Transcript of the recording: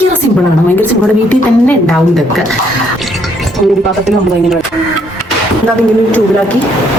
സിമ്പിളാണ്, ഭയങ്കര സിമ്പിളാണ്. വീട്ടിൽ തന്നെ ഉണ്ടാവും ഇതൊക്കെ. ഒരു പാത്രത്തിൽ നമ്മൾ ഇങ്ങനെ അതിങ്ങനെ ട്യൂബിലാക്കി.